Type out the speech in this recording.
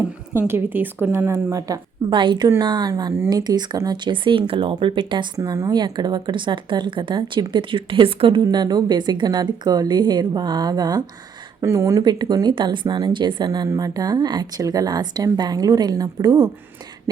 ఇంక ఇవి తీసుకున్నాను అనమాట. బయట ఉన్న అవన్నీ తీసుకొని వచ్చేసి ఇంకా లోపల పెట్టేస్తున్నాను. ఎక్కడొక్కడ సర్దారు కదా, చింపిరి జుట్టు వేసుకొని ఉన్నాను. బేసిక్గా నాది కర్లీ హెయిర్, బాగా నూనె పెట్టుకుని తలస్నానం చేశాను అనమాట. యాక్చువల్గా లాస్ట్ టైం బెంగళూరు వెళ్ళినప్పుడు.